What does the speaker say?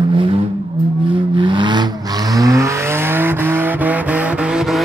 (no speech)